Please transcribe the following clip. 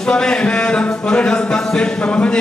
విశ్వమే వేదం పురుషస్తద్విశ్వమపజ.